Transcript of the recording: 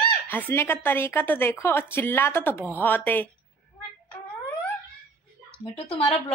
हंसने का तरीका तो देखो और चिल्लाता तो बहुत है। मिट्टू तुम्हारा।